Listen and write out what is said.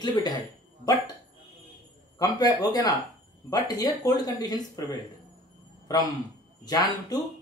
Little bit high, but compare, ఓకేనా? But here cold conditions prevailed from Jan to.